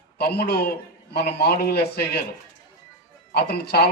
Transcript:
తమ్ముడు మన మాడుగుల ఎస్ఐ గారు, అతను చాలా.